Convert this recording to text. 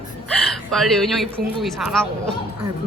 빨리 은영이 붕붕이 잘하고.